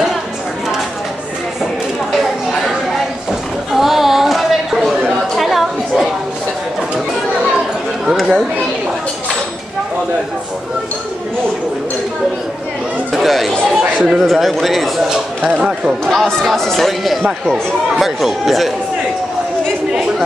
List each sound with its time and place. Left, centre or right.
3.7 s chatter: centre
5.4 s a sound: centre
13.1 s speech: centre
13.5 s speech: centre
14.1 s speech: centre
15.5 s speech: centre
16.1 s speech: centre